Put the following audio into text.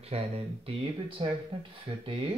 Kleinen d bezeichnet für d.